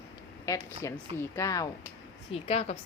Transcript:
แอดเขียน 49 49 กับ